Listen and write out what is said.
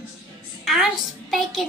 I'm speaking.